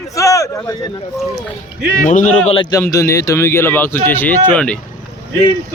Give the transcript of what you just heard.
300 రూపాయలు అయితే అమ్ముతుంది 9 కిలోల బాక్స్ వచ్చేసి చూడండి.